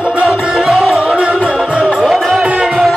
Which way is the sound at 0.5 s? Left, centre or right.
Centre.